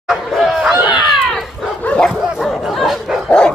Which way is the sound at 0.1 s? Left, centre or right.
Centre.